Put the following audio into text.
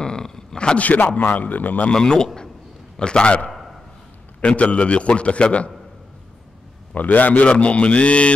ما حدش يلعب مع ممنوع. قال تعال، انت الذي قلت كذا. قال يا أمير المؤمنين.